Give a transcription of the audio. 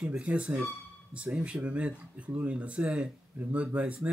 בכסף, נישאים שבאמת יוכלו להינשא ולבנות בית.